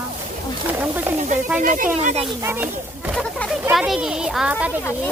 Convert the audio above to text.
용불스님들 삶의 체험 현장입니다. 까대기, 아, 까대기.